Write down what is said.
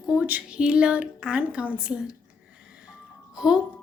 Coach, healer, and counselor. Hope